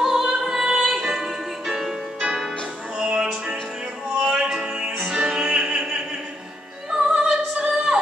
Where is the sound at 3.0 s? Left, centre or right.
Right.